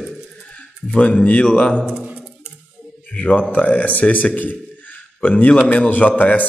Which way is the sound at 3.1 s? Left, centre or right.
Left.